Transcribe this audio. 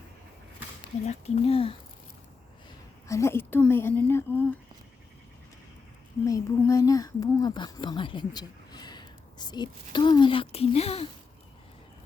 Malaki na. Hala, ito may ano na, oh. May bunga na. Bunga ba ang pangalan dyan? Ito, malaki na.